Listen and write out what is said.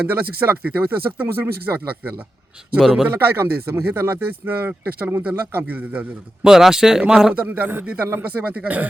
आणि त्याला शिक्षा लागते तेव्हा ते सक्त मुजरिमी शिक्षा लागते त्यांना. त्यांना काय काम द्यायचं? मग हे त्यांना ते टेक्स्टाईल म्हणून त्यांना काम केलं जातं. बरं, असे आणि त्यामध्ये त्यांना कसं आहे माहिती का?